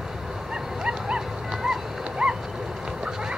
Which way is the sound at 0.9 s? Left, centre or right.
Centre.